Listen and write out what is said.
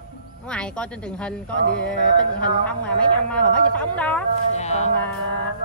Ngoài coi trên truyền hình, coi trên truyền hình không mà mấy năm hồi mới giải phóng đó. Còn.